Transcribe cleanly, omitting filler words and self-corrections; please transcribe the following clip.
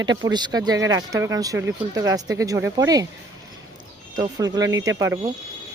একটা পরিষ্কার জায়গায় রাখতে হবে, কারণ শিউলি ফুল তো গাছ থেকে ঝরে পড়ে, তো ফুলগুলো নিতে পারবো।